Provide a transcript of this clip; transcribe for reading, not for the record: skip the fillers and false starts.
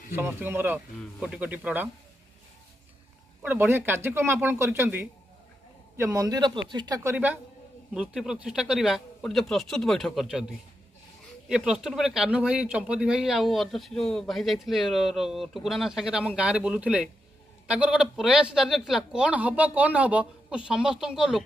ସମସ୍ତଙ୍କୁ ମୋର କୋଟି କୋଟି ପ୍ରଣାମ। ଗୋଟେ ବଢ଼ିଆ କାର୍ଯ୍ୟକ୍ରମ ଆପଣ କରିଛନ୍ତି ଯେ ମନ୍ଦିର ପ୍ରତିଷ୍ଠା କରିବା, ମୂର୍ତ୍ତି ପ୍ରତିଷ୍ଠା କରିବା, ଗୋଟେ ଯେଉଁ ପ୍ରସ୍ତୁତ ବୈଠକ କରିଛନ୍ତି। ଏ ପ୍ରସ୍ତୁତ ବେଳେ କାହ୍ନୁ ଭାଇ, ଚମ୍ପତି ଭାଇ ଆଉ ଅଦର୍ଶୀ ଯେଉଁ ଭାଇ ଯାଇଥିଲେ ଟୁକୁନାନା ସାଙ୍ଗରେ ଆମ ଗାଁରେ ବୁଲୁଥିଲେ, ତାଙ୍କର ଗୋଟେ ପ୍ରୟାସ ଜାରି ରଖିଥିଲା କ'ଣ ହବ କ'ଣ ହବ। ମୁଁ ସମସ୍ତଙ୍କ ଲୋକ।